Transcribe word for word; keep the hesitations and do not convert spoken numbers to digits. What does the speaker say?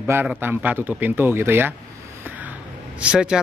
Lebar tanpa tutup pintu gitu ya. Secara